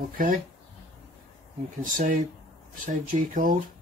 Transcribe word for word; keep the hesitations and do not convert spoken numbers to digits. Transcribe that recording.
Okay, you can save, save G code.